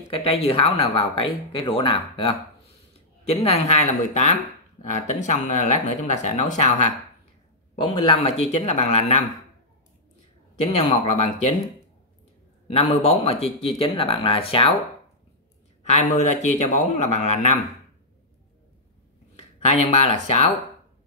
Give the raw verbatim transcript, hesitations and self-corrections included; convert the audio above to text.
Cái trái dưa hấu nào vào cái cái rổ nào, được không? chín nhân hai là mười tám. À, tính xong lát nữa chúng ta sẽ nói sau ha. bốn mươi lăm mà chia chín là bằng là năm. chín nhân một là bằng chín. năm mươi bốn mà chia, chia chín là bằng là sáu. hai mươi ra chia cho bốn là bằng là năm. hai nhân ba là sáu.